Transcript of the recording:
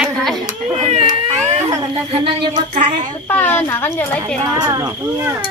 Nó như bắt cái. Ba nào con giờ lấy tiền nó.